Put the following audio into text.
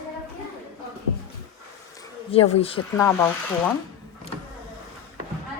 Є вихід на балкон.